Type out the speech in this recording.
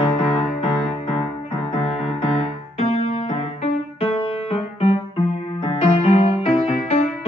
(no speech)